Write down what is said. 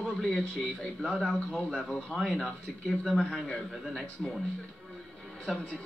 Probably achieve a blood alcohol level high enough to give them a hangover the next morning. 70.